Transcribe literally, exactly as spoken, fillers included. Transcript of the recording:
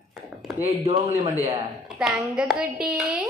ஏய் டோங்லி மண்டையா. தங்க குட்டி.